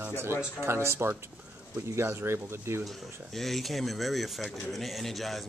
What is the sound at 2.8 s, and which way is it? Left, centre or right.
Speech, centre.